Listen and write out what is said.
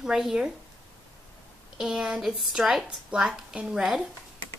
Right here. And it's striped black and red.